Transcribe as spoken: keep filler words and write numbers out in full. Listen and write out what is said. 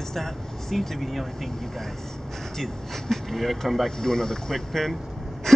That seems to be the only thing you guys do. Yeah, come back to do another quick pin.